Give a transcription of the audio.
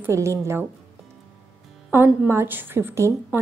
Fell in love. On March 15, on